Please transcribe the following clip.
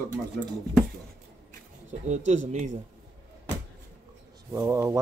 Must not move the store. 这什么意思？ Well,